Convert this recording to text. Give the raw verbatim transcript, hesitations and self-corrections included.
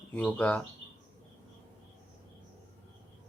Yoga.